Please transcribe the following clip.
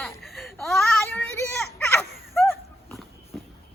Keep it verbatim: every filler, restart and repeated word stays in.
Ah, you ready?